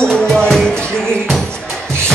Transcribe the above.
Nobody please.